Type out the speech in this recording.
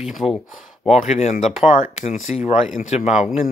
People walking in the park can see right into my window.